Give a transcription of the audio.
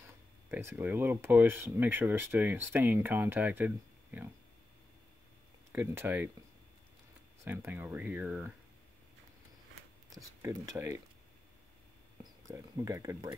Basically a little push, make sure they're staying contacted, good and tight. Same thing over here. Just good and tight. Good. We've got good brake.